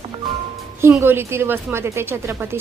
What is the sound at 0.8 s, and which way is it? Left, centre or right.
A woman's voice, centre.